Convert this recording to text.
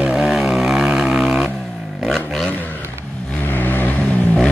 (no speech)